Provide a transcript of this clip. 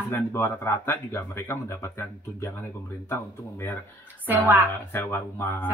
Di bawah rata-rata juga mereka mendapatkan tunjangan dari pemerintah untuk membayar sewa rumah.